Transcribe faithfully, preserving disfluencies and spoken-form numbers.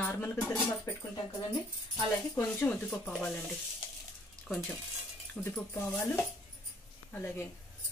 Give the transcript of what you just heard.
నార్మల్గా తిరుగుమాత పెట్టుకుంటాం కదండి, అలాగే కొంచెం ఉద్దిపప్పు ఆవాలండి, కొంచెం ఉద్దిపప్పు ఆవాలు, అలాగే.